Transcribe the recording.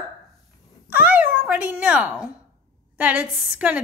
I already know that it's going to